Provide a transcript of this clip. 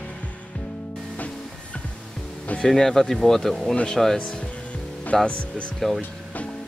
Mir fehlen hier einfach die Worte, ohne Scheiß. Das ist, glaube ich,